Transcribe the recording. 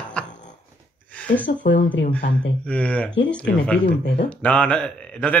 Eso fue un triunfante. ¿Quieres que me tire un pedo? No, no, no te.